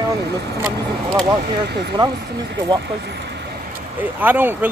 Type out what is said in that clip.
And listen to my music while I walk there, because when I listen to music and walk places, I don't really.